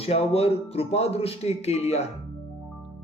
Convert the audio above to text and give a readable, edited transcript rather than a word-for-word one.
कृपादृष्टी केली आहे.